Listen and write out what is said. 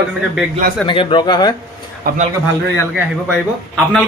এনেকে bake glass এনেকে দৰকাৰ হয়, আপোনালোকে ভালদৰে ইয়ালৈকে আহিব পাৰিব। আপোনালোকে।